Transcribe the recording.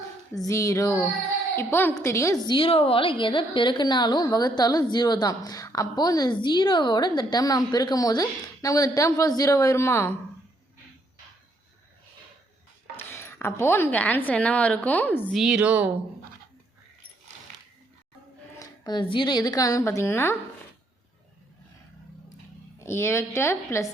Zero. இப்போ நமக்கு தெரியும், ஜீரோவால் எதை பெருக்கினாலும் வகுத்தாலும் ஜீரோ தான். அப்போது இந்த ஜீரோவோட இந்த டேர்ம் நம்ம பெருக்கும் போது நமக்கு இந்த டேர்ம் ஃபுல்லாக ஜீரோ ஆயிருமா? அப்போது நமக்கு ஆன்சர் என்னவாக இருக்கும்? ஜீரோ. அந்த ஜீரோ எதுக்கானு பார்த்தீங்கன்னா, ஏ வெக்டர் ப்ளஸ்.